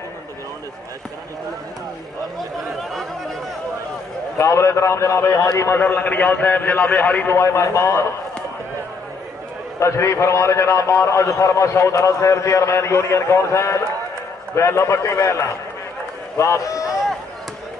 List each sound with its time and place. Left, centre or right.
2.7 s chatter: centre
4.4 s a man's voice: left
5.8 s a man's voice: left
7.3 s a man's voice: left
9.8 s a man's voice: left